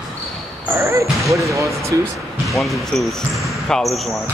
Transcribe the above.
All right. What is it, ones and twos? Ones and twos. College line.